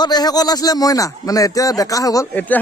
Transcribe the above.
এইসকল আছিলে মইনা, মানে এতিয়া ডেকা হৈ গ'ল এতিয়া।